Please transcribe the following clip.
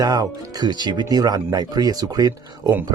จ้า คือชีวิตนิรันดร์ในพระเยซูคริสต์องค์